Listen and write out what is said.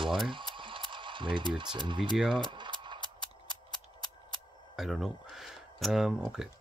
Why. Maybe it's Nvidia. I don't know. Okay.